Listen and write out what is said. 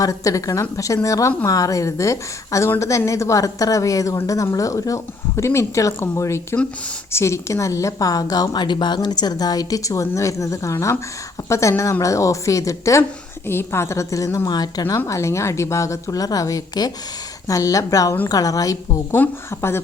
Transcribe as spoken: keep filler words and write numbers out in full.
വറുത്തെടുക്കണം. പക്ഷേ നിറം മാറരുത്. അതുകൊണ്ട് തന്നെ ഇത് വറുത്ത റവയായതുകൊണ്ട് നമ്മൾ ഒരു ഒരു മിനിറ്റ് ഇളക്കുമ്പോഴേക്കും ശരിക്കും നല്ല പാകാവും. അടിഭാഗം ഇങ്ങനെ ചെറുതായിട്ട് ചുവന്ന് വരുന്നത് കാണാം. അപ്പോൾ തന്നെ നമ്മളത് ഓഫ് ചെയ്തിട്ട് ഈ പാത്രത്തിൽ നിന്ന് മാറ്റണം. അല്ലെങ്കിൽ അടിഭാഗത്തുള്ള റവയൊക്കെ നല്ല ബ്രൗൺ കളറായി പോകും. അപ്പോൾ അത്.